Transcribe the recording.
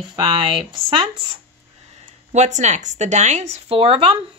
5 cents. What's next? The dimes, 4 of them.